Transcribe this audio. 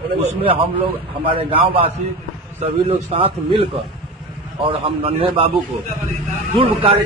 उसमें हम लोग, हमारे गांववासी सभी लोग साथ मिलकर और हम नन्हे बाबू को पूर्व कार्य।